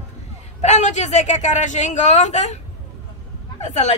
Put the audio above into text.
Pra não dizer que acarajé engorda, a salada.